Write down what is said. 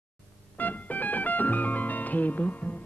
Table.